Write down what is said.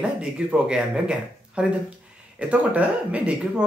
Degree programme එක ගැන. හරිද? එතකොට මේ ඩිග්‍රී.